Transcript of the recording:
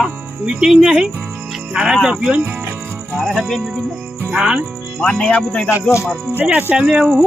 Meeting નહીં ધારાસભ્યોની? ધારાસભ્ય મીટિંગ? જાણ. માર નહીં આબુ તઈ તાર જો માર. એટલે તમે એવું.